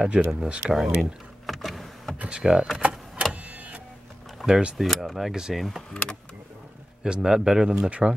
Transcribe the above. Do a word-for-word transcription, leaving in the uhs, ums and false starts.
Gadget in this car. I mean, it's got, there's the uh, magazine. Isn't that better than the trunk?